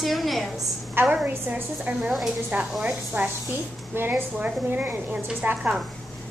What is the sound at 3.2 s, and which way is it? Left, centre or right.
A woman's voice, right.